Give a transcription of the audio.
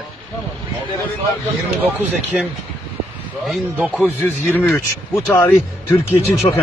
29 Ekim 1923. Bu tarih Türkiye için çok önemli.